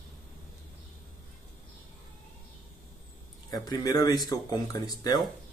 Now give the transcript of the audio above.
É a primeira vez que eu como canistel.